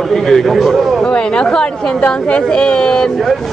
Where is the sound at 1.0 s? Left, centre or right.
Left.